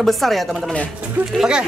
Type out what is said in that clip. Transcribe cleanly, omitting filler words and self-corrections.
Besar ya teman-teman ya. Oke.